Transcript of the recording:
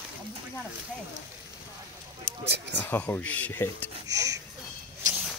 I'm looking at a pen. Oh shit. Shh.